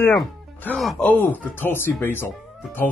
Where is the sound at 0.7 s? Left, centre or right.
Left.